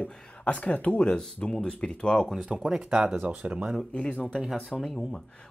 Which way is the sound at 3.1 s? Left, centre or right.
Right.